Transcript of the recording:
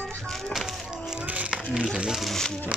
Ini saja.